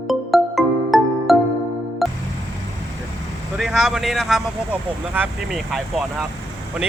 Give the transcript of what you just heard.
สวัสดีครับวันนี้นะครับมาพบกับผมนะครับพี่หมีขายฟอร์ดนะครับ วันนี้